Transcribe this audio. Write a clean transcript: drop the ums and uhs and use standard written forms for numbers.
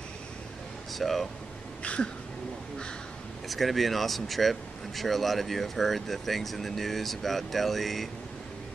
So it's going to be an awesome trip. I'm sure a lot of you have heard the things in the news about Delhi.